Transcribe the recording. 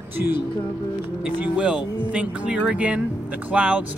To, if you will, think clear again, the clouds.